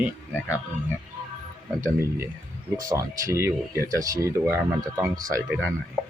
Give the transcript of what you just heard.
นะครับนี่ฮะ มันจะมีลูกศรชี้อยู่ เดี๋ยวจะชี้ดูว่ามันจะต้องใส่ไปด้านไหน